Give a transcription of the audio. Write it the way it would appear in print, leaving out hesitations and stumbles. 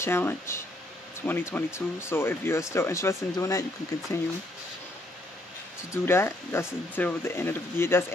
Challenge 2022. So if you're still interested in doing that, you can continue to do that. That's until the end of the year. That's